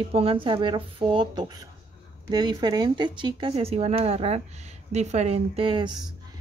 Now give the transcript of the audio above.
Y pónganse a ver fotos de diferentes chicas y así van a agarrar diferentes.